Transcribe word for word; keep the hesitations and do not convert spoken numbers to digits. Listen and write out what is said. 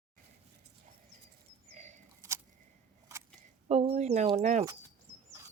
โอ้ยเน่าน้ำ